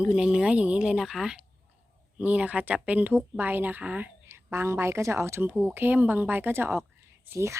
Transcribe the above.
อยู่ในเนื้ออย่างนี้เลยนะคะ นี่นะคะจะเป็นทุกใบนะคะ บางใบก็จะออกชมพูเข้ม บางใบก็จะออกสี